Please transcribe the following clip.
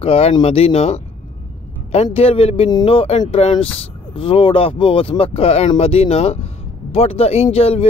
And Medina, and there will be no entrance road of both Mecca and Medina, but the angel will.